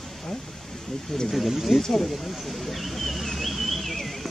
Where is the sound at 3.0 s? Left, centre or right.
Centre.